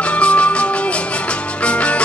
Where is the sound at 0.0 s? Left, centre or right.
Left.